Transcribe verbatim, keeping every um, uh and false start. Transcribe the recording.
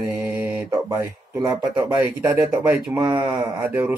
Ni Tok Bai. Itulah apa Tok Bai. Kita ada Tok Bai, cuma ada.